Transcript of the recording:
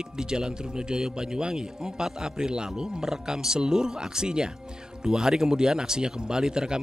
Di Jalan Trunojoyo, Banyuwangi 4 April lalu merekam seluruh aksinya. 2 hari kemudian aksinya kembali terekam